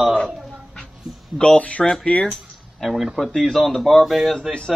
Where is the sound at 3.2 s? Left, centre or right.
Centre.